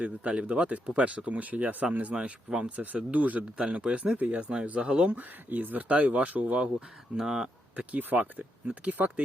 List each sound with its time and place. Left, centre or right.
0.0 s speech: right
5.1 s speech: right
7.2 s speech: centre
7.8 s speech: right